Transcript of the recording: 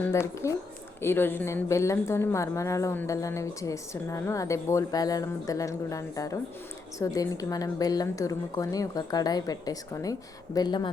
అందరికీ ఈరోజు నేను బెల్లంతో మరమరాల ఉండలు అనేవి చేస్తున్నాను. అదే బోల్పాల ముద్దలని కూడా అంటారు. సో దీనికి మనం బెల్లం తురుముకొని ఒక కడాయి పెట్టేసుకొని బెల్లం.